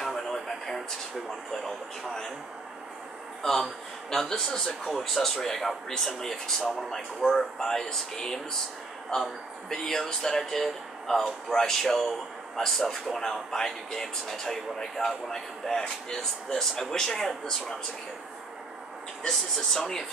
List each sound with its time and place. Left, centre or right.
0.1 s a sound: centre
3.4 s speech: centre
19.2 s speech: centre